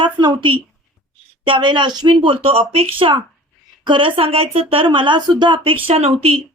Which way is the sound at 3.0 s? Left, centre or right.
Right.